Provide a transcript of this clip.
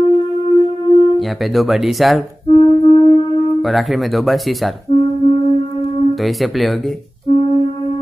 यहाँ पे दो बार डी शार्प और आखिर में दो बार सी शार्प। तो ऐसे प्ले होगी।